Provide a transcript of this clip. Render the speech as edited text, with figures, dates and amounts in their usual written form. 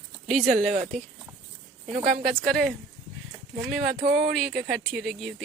Diesel લેવાથી એનું કામકાજ કરે. મમ્મીમાં થોડી એક ખાઠી રહી ગઈ હતી.